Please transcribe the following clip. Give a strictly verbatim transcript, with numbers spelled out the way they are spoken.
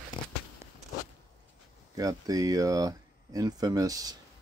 Got the uh, infamous